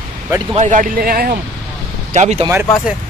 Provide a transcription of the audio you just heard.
बड़ी तुम्हारी गाड़ी लेने आए हम, चाबी तुम्हारे पास है।